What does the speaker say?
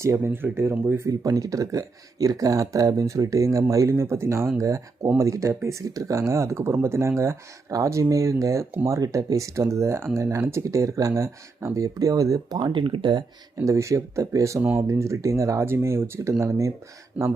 அப்படின்னு சொல்லிட்டு ரொம்பவே ஃபீல் பண்ணிக்கிட்டு இருக்கேன் அத்தை அப்படின்னு சொல்லிட்டு இங்கே மயிலுமே பார்த்தீங்கன்னா அங்கே கோமதி கிட்ட பேசிக்கிட்டு இருக்காங்க. அதுக்கப்புறம் பார்த்தீங்கன்னா அங்கே ராஜுமே இங்கே குமார்கிட்ட பேசிட்டு வந்ததை அங்கே நினச்சிக்கிட்டே இருக்கிறாங்க. நம்ம எப்படியாவது பாண்டியன்கிட்ட இந்த விஷயத்தை பேசணும் அப்படின்னு சொல்லிட்டு இங்கே ராஜுமே யோசிச்சுக்கிட்டு இருந்தாலுமே நம்ம.